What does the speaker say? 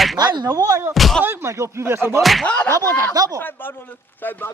આ નવો આવ્યો ઓય મજો પીવે છે, બોલો. દાબો સાહેબ, દાબો. સાહેબ, બારો સાહેબ.